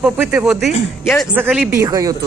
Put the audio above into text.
Попити води. Я взагалі бігаю тут.